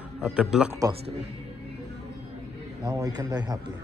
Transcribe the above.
At the Blockbuster. Now I can die happy.